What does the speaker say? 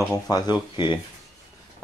Vamos fazer o quê?